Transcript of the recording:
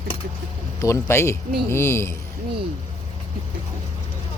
ตนไป นี่ นี่ นี่